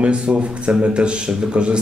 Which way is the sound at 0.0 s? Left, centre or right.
Right.